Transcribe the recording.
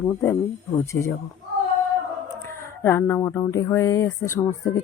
মধ্যে আমি পৌঁছে যাব। রান্না মোটামুটি হয়ে এসেছে সমস্ত কিছু।